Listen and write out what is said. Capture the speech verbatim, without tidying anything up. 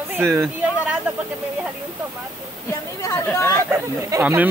Sí. Y yo llorando porque me había salido un tomate. Y a mí me salió algo. A mí.